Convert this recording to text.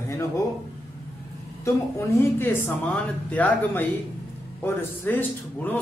बहन हो, तुम उन्हीं के समान त्यागमयी और श्रेष्ठ गुणों।